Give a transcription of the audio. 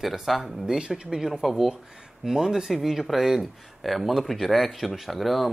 Interessar, deixa eu te pedir um favor, manda esse vídeo para ele, manda pro direct no Instagram,